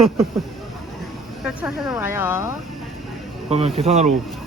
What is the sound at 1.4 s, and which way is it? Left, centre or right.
Speech, centre.